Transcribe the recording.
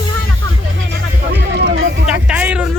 ให้เราทำเพจให้นะคะทุกคน จากใจ